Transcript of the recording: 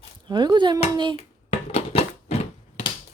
아이고, 잘 먹네.